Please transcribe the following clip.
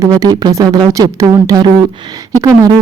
వేదవతి ప్రసాదరావు చెప్తూ ఉంటారు. ఇక మరో.